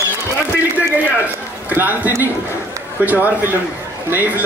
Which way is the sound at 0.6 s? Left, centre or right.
Centre.